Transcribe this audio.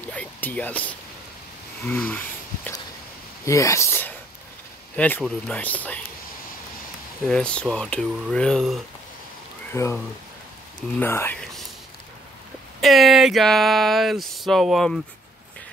Ideas. Yes. This will do nicely. This will do real, real nice. Hey guys, so.